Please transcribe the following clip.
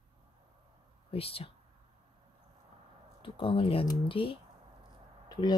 보이시죠? 뚜껑을 연 뒤 돌려.